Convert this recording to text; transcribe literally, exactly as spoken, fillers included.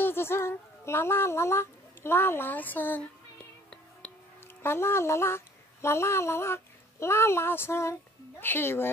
La la la la la la song. La la la la la la la la la la song. She was.